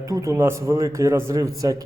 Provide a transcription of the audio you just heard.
Тут у нас великий розрив, ця.